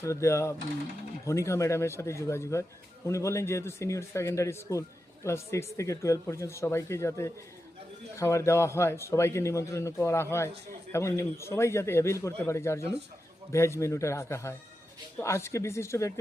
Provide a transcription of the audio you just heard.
ভনিকা ম্যাডামের সাথে যোগাযোগ হয়। উনি বললেন যেহেতু senior secondary school class 6 থেকে 12 পর্যন্ত সবাইকে যাতে খাবার দেওয়া হয়, সবাইকে নিমন্ত্রণ করা হয় এবং সবাই যাতে অ্যাভেল করতে পারে, যার জন্য ভেজ মেনুটা রাখা হয়। তো আজকে বিশিষ্ট ব্যক্তি।